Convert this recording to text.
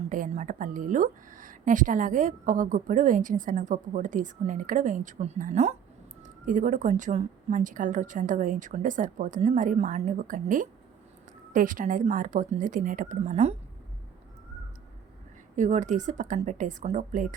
ఉంటాయి అన్నమాట పల్లీలు. నెక్స్ట్ అలాగే ఒక గుప్పెడు వేయించిన శనగపప్పు కూడా తీసుకుని నేను ఇక్కడ వేయించుకుంటున్నాను. ఇది కూడా కొంచెం మంచి కలర్ వచ్చేంత వేయించుకుంటే సరిపోతుంది. మరి మాడనివ్వకండి, టేస్ట్ అనేది మారిపోతుంది తినేటప్పుడు మనం. ఇవి కూడా తీసి పక్కన పెట్టేసుకోండి ఒక ప్లేట్.